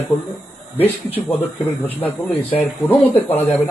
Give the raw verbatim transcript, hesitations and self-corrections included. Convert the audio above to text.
করলো, বেশ কিছু পদক্ষেপের ঘোষণা করলো, এসআইআর কোনো মতে করা যাবে না।